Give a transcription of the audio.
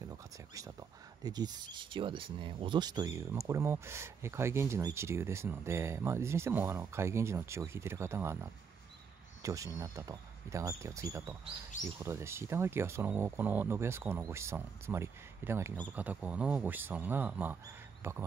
けど活躍したと。で、実父はですね、小曽氏という、これも甲斐源氏の一流ですので、いずれにしても甲斐源氏の血を引いている方が城主になったと、板垣家を継いだということですし、板垣はその後、この信康公のご子孫、つまり板垣信方公のご子孫が、幕